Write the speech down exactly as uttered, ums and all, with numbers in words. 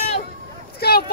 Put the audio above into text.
Let's go.